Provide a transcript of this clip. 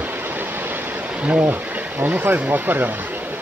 もう、あのサイズばっかりだな。